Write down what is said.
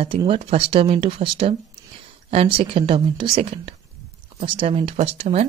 Nothing but first term into first term and second term into second term. First term into first term and.